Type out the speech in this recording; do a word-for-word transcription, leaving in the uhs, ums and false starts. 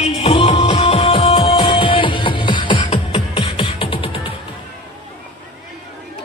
Vui.